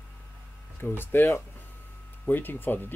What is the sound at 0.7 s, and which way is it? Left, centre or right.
Speech, left.